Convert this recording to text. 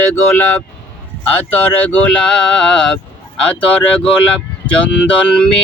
গোলাপ, আতর গোলাপ, আতর গোলাপ চন্দন।